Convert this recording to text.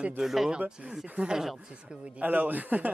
De l'Aube. C'est très gentil ce que vous dites. Alors,